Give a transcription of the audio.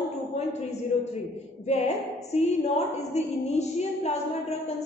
2.303, where C naught is the initial plasma drug